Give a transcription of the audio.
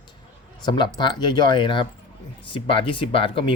สำหรับพระย่อยๆนะครับ 10 บาท 20 บาทก็มี